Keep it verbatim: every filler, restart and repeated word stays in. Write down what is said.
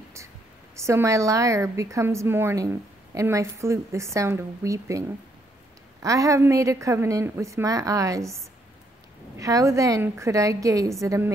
So my lyre becomes mourning, and my flute the sound of weeping. I have made a covenant with my eyes. How then could I gaze at a